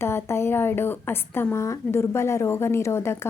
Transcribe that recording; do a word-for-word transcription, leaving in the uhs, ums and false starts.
Thyroid, asthma, ದುರ್ಬಲ ರೋಗ ನಿರೋಧಕ.